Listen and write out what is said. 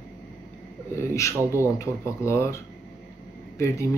İşğalda olan torpaqlar, verdiyimiz.